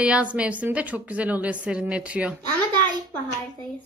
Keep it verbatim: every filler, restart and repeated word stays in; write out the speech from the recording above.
Yaz mevsiminde çok güzel oluyor, serinletiyor. Ama daha ilkbahardayız.